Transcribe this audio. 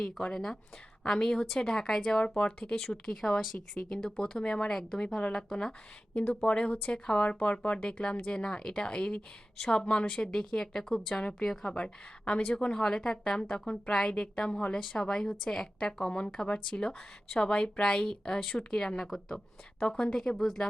করে না। আমি হচ্ছে ঢাকায় যাওয়ার পর থেকে শুটকি খাওয়া শিখছি, কিন্তু প্রথমে আমার একদমই ভালো লাগতো না। কিন্তু পরে হচ্ছে খাওয়ার পর পর দেখলাম যে না, এটা এই সব মানুষের দেখি একটা খুব জনপ্রিয় খাবার। আমি যখন হলে থাকতাম তখন প্রায় দেখতাম হলে সবাই হচ্ছে একটা কমন খাবার ছিল, সবাই প্রায় শুটকি রান্না করতো। তখন থেকে বুঝলাম।